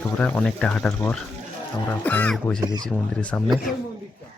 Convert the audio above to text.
তোমরা অনেকটা হাঁটার পর আমরা ফাইনালি পৌঁছে গেছি মন্দিরের সামনে।